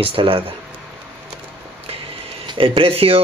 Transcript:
Instalada. El precio